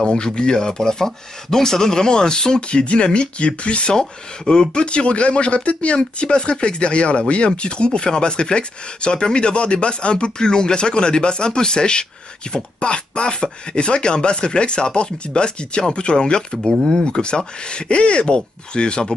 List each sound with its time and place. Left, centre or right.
0.0 s speech: left
2.7 s speech: left
4.5 s speech: left
4.8 s speech: left
5.9 s speech: left